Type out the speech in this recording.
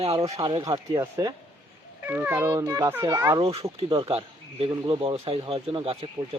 আরও সারের ঘাটতি আছে, কারণ গাছের আরও শক্তি দরকার। বেগুনগুলো বড় সাইজ হওয়ার জন্য গাছের পর্যাপ্ত।